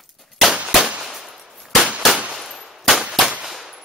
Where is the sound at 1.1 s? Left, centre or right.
Centre.